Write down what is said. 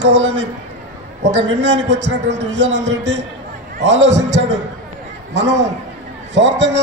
ఒక నిర్ణయానికి వచ్చినటువంటి విజయానంద రెడ్డి ఆలోచించాడు, మనం స్వార్థంగా.